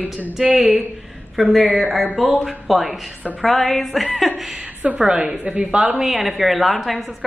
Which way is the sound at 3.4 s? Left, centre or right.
Centre.